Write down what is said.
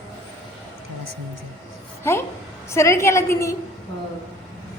तेव्हा समजेल. हाय, सरळ केला तिने. हो.